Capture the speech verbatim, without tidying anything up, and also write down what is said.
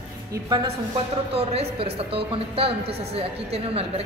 Y Panda son cuatro torres, pero está todo conectado. Entonces aquí tiene una alberca.